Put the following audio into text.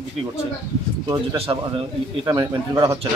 বিক্রি করছে। তো যেটা এটা মেনটেন করা হচ্ছে না।